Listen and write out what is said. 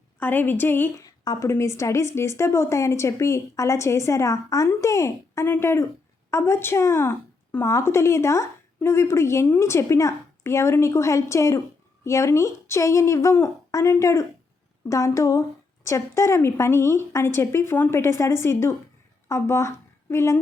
అరే విజయ్, అప్పుడు మీ studies disturb అవుతాయని చెప్పి అలా చేశారా అంతే అని అంటాడు. అబ్బచ్చా, మాకు తెలియదా? నువ్వు ఇప్పుడు ఎన్ని చెప్పినా ఎవరు నీకు హెల్ప్ చేయరు, ఎవరిని చేయనివ్వము అని అంటాడు. దాంతో చెప్తారా మీ పని అని చెప్పి ఫోన్ పెట్టేశాడు సిద్ధు. అబ్బా, వీళ్ళందరూ.